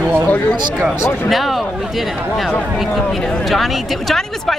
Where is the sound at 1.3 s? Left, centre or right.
Centre.